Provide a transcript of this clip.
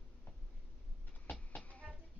I have to.